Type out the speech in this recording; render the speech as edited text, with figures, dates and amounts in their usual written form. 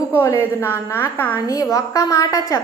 చదువుకోలేదు నాన్న, కానీ ఒక్క మాట.